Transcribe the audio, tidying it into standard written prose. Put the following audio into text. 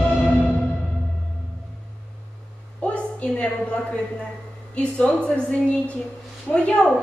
Ось і небо блакитне, і сонце в зеніті. Моя.